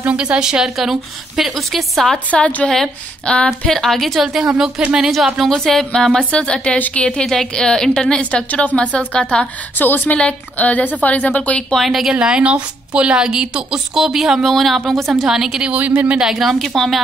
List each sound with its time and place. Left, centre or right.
0.0 s a woman's voice: right; by 2.1 s centre
2.3 s a woman's voice: left
2.7 s a woman's voice: centre
5.1 s a woman's voice: centre
9.8 s a woman's voice: left
10.1 s a woman's voice: left
12.1 s a woman's voice: centre
15.2 s a woman's voice: centre
15.7 s speech: right
16.2 s a woman's voice: centre